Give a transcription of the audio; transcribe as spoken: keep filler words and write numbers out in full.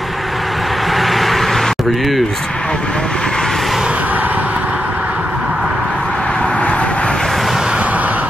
Never used.